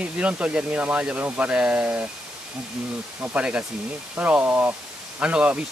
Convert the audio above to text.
Di non togliermi la maglia per non fare casini, però hanno visto.